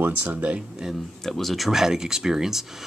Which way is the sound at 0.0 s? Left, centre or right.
Right.